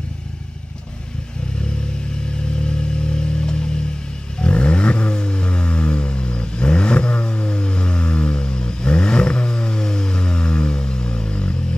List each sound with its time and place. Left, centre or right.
2.6 s vehicle: left